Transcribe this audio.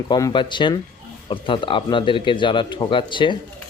কম পাচ্ছেন, অর্থাৎ আপনাদেরকে যারা ঠকাচ্ছে।